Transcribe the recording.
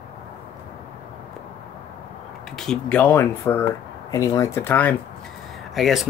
To keep going for any length of time. I guess.